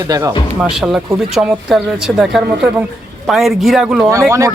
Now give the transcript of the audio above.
দেখাও। মাশাআল্লাহ, খুবই চমৎকার রয়েছে দেখার মতো, এবং পায়ের গিরাগুলো অনেক।